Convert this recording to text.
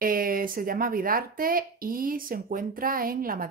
Se llama Vidarte y se encuentra en la